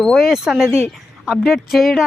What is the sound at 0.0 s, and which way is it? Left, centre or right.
A woman's voice, centre.